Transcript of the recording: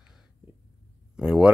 I mean,